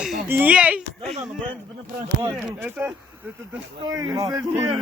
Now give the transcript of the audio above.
Есть! Это достойный забег.